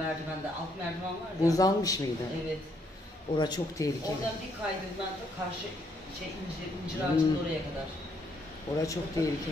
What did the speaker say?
Merdivende alt merdiven var ya. Buzlanmış mıydı? Evet. Ora çok tehlikeli. Oradan bir kaydım ben de karşı şey incir ağacının oraya kadar. Ora çok tehlikeli.